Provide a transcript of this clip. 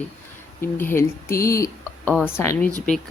ನಿಮಗೆ healthy sandwich ಬೇಕಾ?